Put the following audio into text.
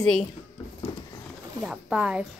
Easy. We got 5.